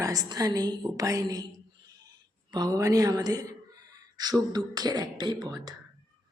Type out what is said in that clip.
রাস্তা নেই, উপায় নেই। ভগবানই আমাদের সুখ দুঃখের একটাই পথ।